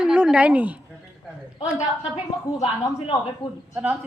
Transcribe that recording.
รุ่นใดนี่ เอิ้นตะพริกมะขูดว่าน้อมสิโลไปพุ่นตะน้อม